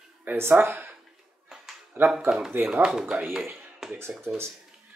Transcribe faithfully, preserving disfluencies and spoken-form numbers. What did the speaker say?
ऐसा रब कर देना होगा। ये देख सकते हो।